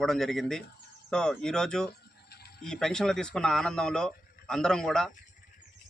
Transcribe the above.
ఇవ్వడం జరిగింది. సో ఈరోజు ఈ పెన్షన్లు తీసుకున్న ఆనందంలో అందరం కూడా.